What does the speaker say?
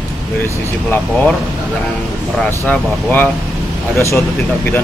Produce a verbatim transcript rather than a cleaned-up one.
Dari sisi pelapor yang merasa bahwa ada suatu tindak pidana.